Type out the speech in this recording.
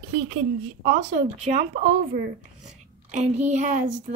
He can also jump over, and he has